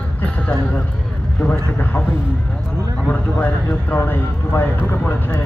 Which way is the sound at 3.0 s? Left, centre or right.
Left.